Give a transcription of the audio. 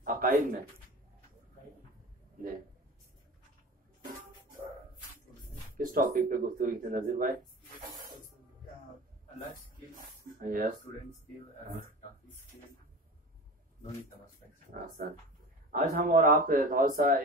अकायद में जी किस टॉपिक पे गुफ्तगू की थी नज़ीर भाई? Life skill, yes, student skill, topic skill, दोनों। हाँ सर, आज हम और आप थोड़ा सा।